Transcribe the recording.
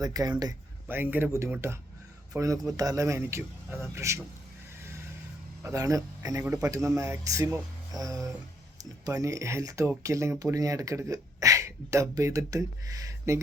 അതൊക്കെ ആയതുകൊണ്ട് ഭയങ്കര ബുദ്ധിമുട്ടാണ്. ഫോണിൽ നോക്കുമ്പോൾ തല വേദനിക്കും, അതാ പ്രശ്നം. അതാണ് എന്നെക്കൊണ്ട് പറ്റുന്ന മാക്സിമം. പനി ഹെൽത്ത് ഓക്കെ അല്ലെങ്കിൽ പോലും ഞാൻ ഇടയ്ക്കിടയ്ക്ക് ഡബ് ചെയ്തിട്ട്.